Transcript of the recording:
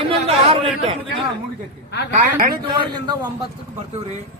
6 ಗಂಟೆ. ಮುಗಿತೈತಿ. 8:30ರಿಂದ 9ಕ್ಕೆ ಬರ್ತೀವ್ರಿ.